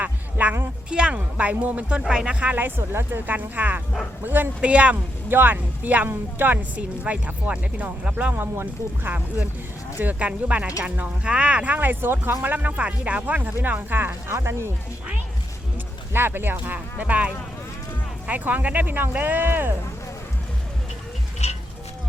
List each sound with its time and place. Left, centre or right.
0.0 s a sound: right
0.9 s speech: centre
2.0 s speech: centre
2.5 s speech: right
4.6 s speech: right
5.3 s speech: right
8.3 s speech: right
14.3 s speech: right
16.1 s speech: right